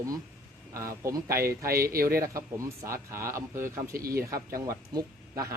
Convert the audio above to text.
ผมไก่ไทยเอเวอเรสต์นะครับผมสาขาอำเภอคำชะอีนะครับจังหวัดมุกดาหาร